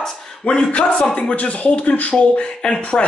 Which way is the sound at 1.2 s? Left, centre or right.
Left.